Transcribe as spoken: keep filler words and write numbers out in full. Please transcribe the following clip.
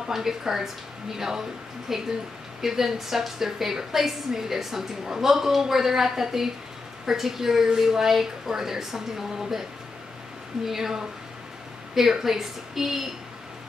On gift cards, you know, take them, give them stuff to their favorite places. Maybe there's something more local where they're at that they particularly like, or there's something a little bit, you know, favorite place to eat.